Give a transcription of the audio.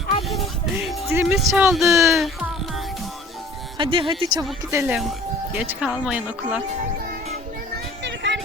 Zilimiz çaldı. Hadi hadi çabuk gidelim. Geç kalmayın okula.